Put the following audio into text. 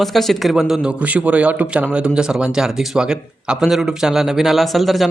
नमस्कार शेतकरी बंधूंनो, कृषी पोरं या यूट्यूब चॅनलमध्ये तुमच्या सर्वांचे हार्दिक स्वागत. आपण जर यूट्यूब चॅनलला नवीन आला असाल तर चॅनल.